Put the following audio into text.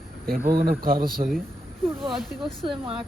ఎడిపోకుండా car వస్తుంది. ఇప్పుడు వాతికి వస్తుంది మా.